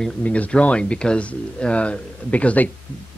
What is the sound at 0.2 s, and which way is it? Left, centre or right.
Speech, left.